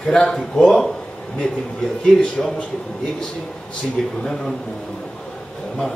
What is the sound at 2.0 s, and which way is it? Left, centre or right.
Speech, centre.